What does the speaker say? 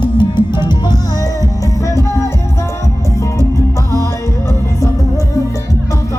เป็นไป เป็นไป ตาม อายเสนอมา